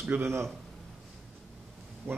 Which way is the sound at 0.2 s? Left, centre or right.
Right.